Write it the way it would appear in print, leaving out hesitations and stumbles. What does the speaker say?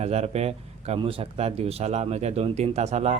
हजार रुपये कमवू शकतात दिवसाला, म्हणजे 2-3 तासाला.